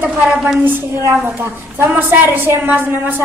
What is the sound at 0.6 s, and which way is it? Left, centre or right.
Speech, right.